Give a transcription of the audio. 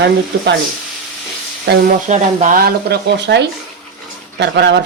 আমি একটু পানি। তাই মশলাটা আমি ভালো করে কষাই, তারপর আবার।